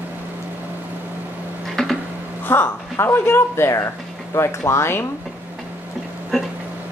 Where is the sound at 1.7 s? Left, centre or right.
Centre.